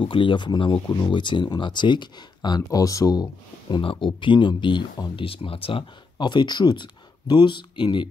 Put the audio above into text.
Quickly hear from una, make we know wetin una take and also una opinion be on this matter. Of a truth, those in the